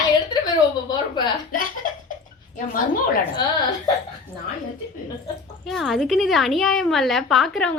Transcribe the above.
எடுத்துட்டு போயிருவோம் இப்ப போறப்ப. என் மருமகளோட நான் எடுத்துட்டு போயிருவேன். ஏன் அதுக்குன்னு இது அநியாயம் அல்ல பாக்குறவங்க.